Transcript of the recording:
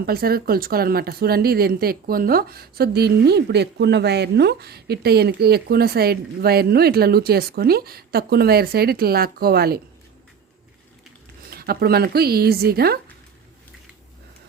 కంపల్సరీగా కొలుచుకోవాలన్నమాట. చూడండి, ఇది ఎంత ఎక్కువ ఉందో. సో దీన్ని ఇప్పుడు ఎక్కువ ఉన్న వైర్ను ఇట్లా ఎక్కువ ఉన్న సైడ్ వైర్ను ఇట్లా లూజ్ చేసుకొని తక్కువ ఉన్న వైర్ సైడ్ ఇట్లా లాక్కోవాలి. అప్పుడు మనకు ఈజీగా.